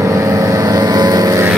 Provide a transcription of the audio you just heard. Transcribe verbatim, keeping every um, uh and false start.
(no speech)